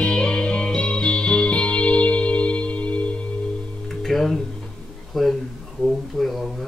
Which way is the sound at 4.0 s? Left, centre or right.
Centre.